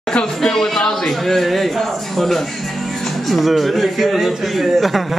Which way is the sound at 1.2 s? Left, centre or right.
Centre.